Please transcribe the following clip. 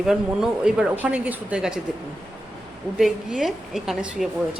এবার মনো এবার ওখানে গিয়ে শুতে গেছে, দেখুন উঠে গিয়ে এখানে শুয়ে পড়েছে।